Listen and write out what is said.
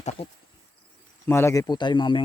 Takot. Malagay po tayo mamaya.